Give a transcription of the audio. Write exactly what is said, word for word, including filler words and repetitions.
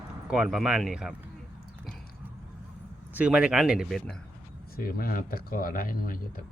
ก้อนประมาณนี้ครับ ซื้อมาจากอันเนี่ยเบ็ดนะ ซื้อมาตะกร้อได้หน่อยอยู่ตะ